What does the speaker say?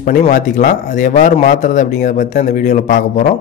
பண்ணி மாற்றிக்கலாம். அது எவ்வாறு மாற்றுறது அப்படிங்கிறத பற்றி அந்த வீடியோவில் பார்க்க போகிறோம்.